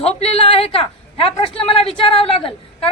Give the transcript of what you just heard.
झोपलेला आहे का, ह्या प्रश्न मला विचारावा लागेल. कारण